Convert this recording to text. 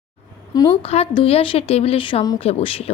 মুখ হাত ধুইয়া সে টেবিলের সম্মুখে বসিল।